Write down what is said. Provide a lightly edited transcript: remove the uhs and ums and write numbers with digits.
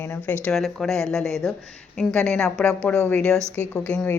నేను ఫెస్టివల్కి కూడా వెళ్ళలేదు. ఇంకా నేను అప్పుడప్పుడు వీడియోస్కి కుకింగ్.